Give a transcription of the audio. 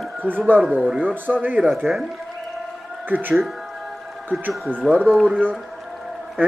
Kuzular doğuruyor. Sagireten küçük küçük kuzular doğuruyor.